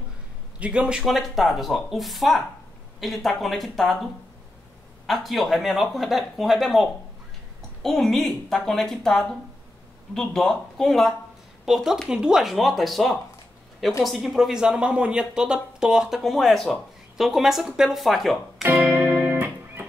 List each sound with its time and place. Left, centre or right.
0.6 s speech: centre
1.0 s speech: centre
11.6 s speech: centre
18.6 s music: right